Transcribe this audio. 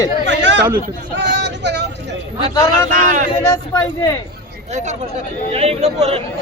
चालू. केलंच पाहिजे.